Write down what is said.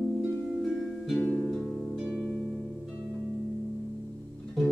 (no speech)